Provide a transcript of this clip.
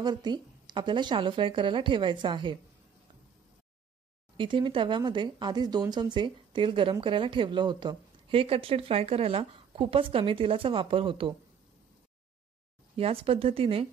वरती आपल्याला shallow fry करायला ठेवायचं आहे. इथे मी तव्यामध्ये आधीच 2 चमचे तेल गरम करायला ठेवलं होतं. हे कटलेट फ्राय करायला खूपच कमी तेलाचा वापर होतो. याच पद्धतीने.